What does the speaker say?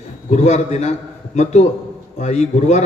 ಗುರುವಾರ ದಿನ ಮತ್ತು ಈ ಗುರುವಾರ.